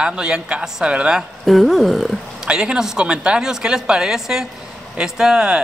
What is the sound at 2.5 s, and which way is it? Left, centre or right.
A woman's voice, centre.